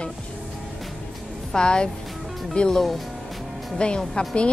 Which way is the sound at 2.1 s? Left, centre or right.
Centre.